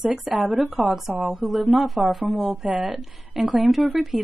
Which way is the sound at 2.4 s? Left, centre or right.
Centre.